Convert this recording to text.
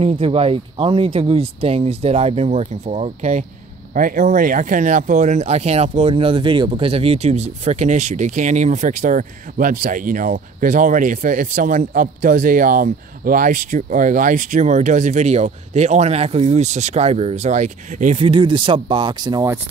Need to lose things that I've been working for, okay? Right? Already, I can't upload another video because of YouTube's freaking issue. They can't even fix their website, you know, because already if someone does a live stream or does a video, they automatically lose subscribers. Like if you do the sub box and all that stuff.